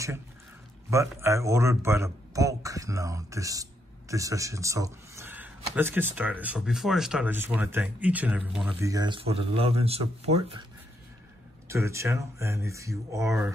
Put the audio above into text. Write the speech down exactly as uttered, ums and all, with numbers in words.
But I ordered by the bulk now this this session. So let's get started. So before I start, I just want to thank each and every one of you guys for the love and support to the channel. And if you are